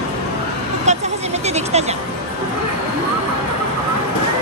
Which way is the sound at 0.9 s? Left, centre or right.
Right.